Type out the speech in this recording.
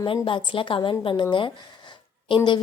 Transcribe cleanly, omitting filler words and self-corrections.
Comment பாக்ஸில் comment பண்ணுங்கள். இந்த.